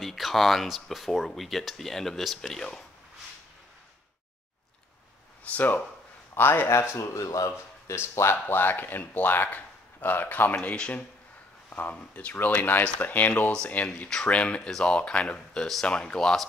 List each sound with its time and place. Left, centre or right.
0.0 s speech: centre
5.4 s speech: left
6.3 s speech: left
8.5 s speech: left; by 16.4 s centre